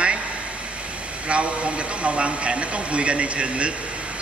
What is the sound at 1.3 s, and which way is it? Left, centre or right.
Speech, right.